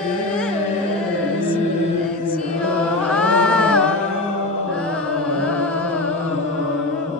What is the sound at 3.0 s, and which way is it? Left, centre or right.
Music, centre.